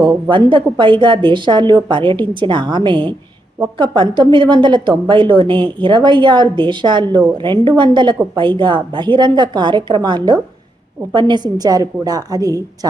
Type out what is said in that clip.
100కు పైగా దేశాల్లో పర్యటించిన ఆమె ఒక్క 1990లోనే 26 దేశాల్లో 200కు పైగా బహిరంగ కార్యక్రమాల్లో ఉపన్యసించారు కూడా. అది.